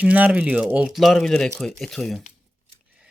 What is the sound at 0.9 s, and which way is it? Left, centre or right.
Speech, centre.